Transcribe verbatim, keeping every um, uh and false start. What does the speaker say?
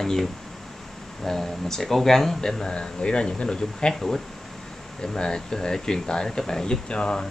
Nhiều. Và mình sẽ cố gắng để mà nghĩ ra những cái nội dung khác hữu ích để mà có thể truyền tải đến các bạn, giúp cho.